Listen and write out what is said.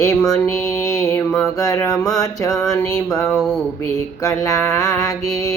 એ મને મગર મચ્છની બહુ બીક લાગે.